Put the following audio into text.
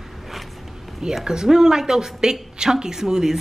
Yeah, because we don't like those thick, chunky smoothies.